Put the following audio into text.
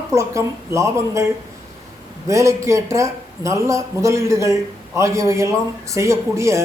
புழக்கம், லாபங்கள், வேலைக்கேற்ற நல்ல முதலீடுகள் ஆகியவையெல்லாம் செய்யக்கூடிய.